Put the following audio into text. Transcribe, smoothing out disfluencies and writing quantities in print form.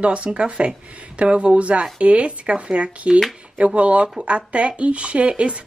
Adoça um café. Então, eu vou usar esse café aqui, eu coloco até encher esse